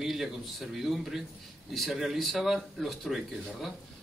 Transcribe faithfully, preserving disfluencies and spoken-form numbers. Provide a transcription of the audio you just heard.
Con su servidumbre, y se realizaban los trueques, ¿verdad?